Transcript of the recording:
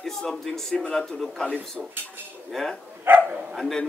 It's something similar to the calypso, yeah? And then